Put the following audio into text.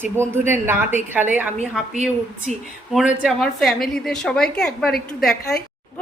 বন্ধুদের না দেখালে আমি হাঁপিয়ে উঠছি, মনে হচ্ছে আমার ফ্যামিলিদের সবাইকে একবার একটু দেখাই।